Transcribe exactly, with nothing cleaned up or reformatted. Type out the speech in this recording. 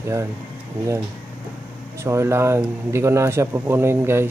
Yan, yan. So kailangan, hindi ko na siya pupunuin guys.